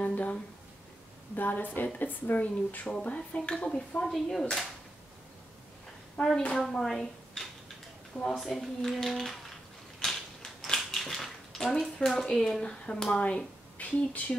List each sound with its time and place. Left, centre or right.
0.0 s a sound: left
1.3 s a woman's voice: left; by 3.5 s centre
4.0 s speech: centre
6.2 s speech: left
6.5 s speech: centre
9.9 s mechanisms: centre
11.8 s speech: centre
13.7 s speech: left